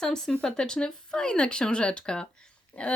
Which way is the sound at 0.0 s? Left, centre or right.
Centre.